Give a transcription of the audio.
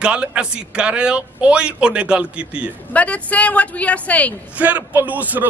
گل اسیں کر رہے ہاں، اوہی اوہنے گل کیتی ہے۔ But it's same what we are saying. فیر پولس۔